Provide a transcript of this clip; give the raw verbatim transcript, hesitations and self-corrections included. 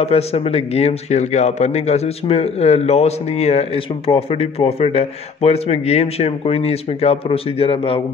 आप ऐसे मिले गेम्स खेल के आप अर्निंग कर सकते हो। इसमें लॉस नहीं है, इसमें प्रॉफिट ही प्रॉफिट है, मगर इसमें गेम शेम कोई नहीं। इसमें क्या प्रोसीजर है मैं आपको।